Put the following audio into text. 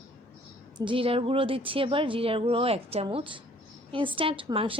জিরার গুঁড়ো দিচ্ছি এবার, জিরার গুঁড়ো 1 চামচ। ইনস্ট্যান্ট মাংসের।